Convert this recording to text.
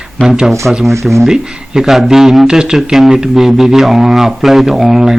మంచి అవకాశం అయితే ఉంది. ఇక the interested candidate may be the apply the online.